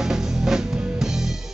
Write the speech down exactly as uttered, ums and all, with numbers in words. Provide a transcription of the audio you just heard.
(no speech)